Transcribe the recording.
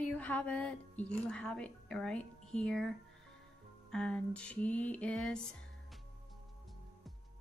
You have it right here, and she is.